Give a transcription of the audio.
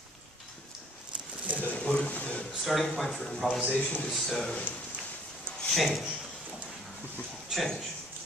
Yeah, the starting point for improvisation is change. Change.